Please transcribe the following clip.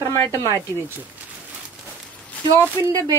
മാത്രമായിട്ട് മാറ്റി വെച്ചു. ടോപ്പിന്റെ.